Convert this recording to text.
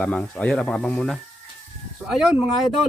Lamang. So ayun, abang-abang muna. So ayun mga idol.